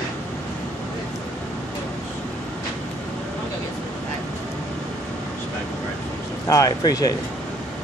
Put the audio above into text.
I'm gonna go get some back. All right, appreciate it.